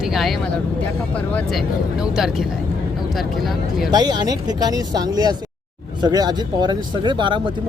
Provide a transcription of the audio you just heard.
आहे मला उद्या का परवाच आहे, 9 तारखेला आहे, 9 तारखेला क्लिअर. काही अनेक ठिकाणी सांगली असेल, सगळे अजित पवारांनी सगळे बारामती.